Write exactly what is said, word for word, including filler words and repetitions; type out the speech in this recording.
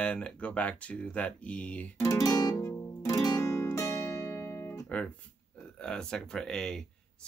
go back to that E or uh, second fret A.